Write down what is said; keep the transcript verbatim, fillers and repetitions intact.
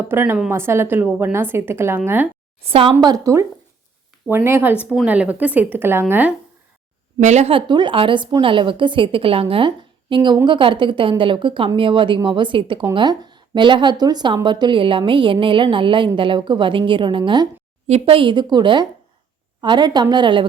அப்புறம் நம்ம மசாலாத்தூள் ஒவ்வொன்றா சேர்த்துக்கலாங்க. சாம்பார் தூள் ஒன்றேகால் ஸ்பூன் அளவுக்கு சேர்த்துக்கலாங்க. மிளகாத்தூள் அரை ஸ்பூன் அளவுக்கு சேர்த்துக்கலாங்க. நீங்கள் உங்கள் காரத்துக்கு தகுந்த அளவுக்கு கம்மியாகவோ அதிகமாகவோ சேர்த்துக்கோங்க. மிளகாத்தூள், சாம்பார் தூள் எல்லாமே எண்ணெயில் நல்லா இந்த அளவுக்கு வதங்கிடணுங்க. இப்போ இது கூட அரை டம்ளர் அளவுக்கு.